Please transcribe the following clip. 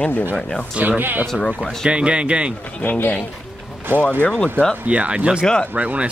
Doing right now? That's a real question. Gang, gang, gang. Gang, gang. Whoa, have you ever looked up? Yeah, I just Right when I